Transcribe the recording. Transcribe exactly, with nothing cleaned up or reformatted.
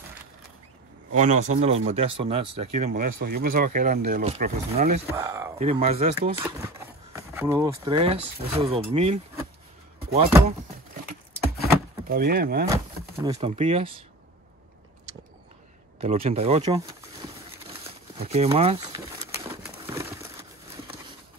Oh, no, son de los Modesto Nuts, de aquí de Modesto. Yo pensaba que eran de los profesionales. Wow. Tienen más de estos. Uno, dos, tres. Eso es dos mil. Cuatro. Está bien, man. Unas estampillas. Del ochenta y ocho. Aquí hay más.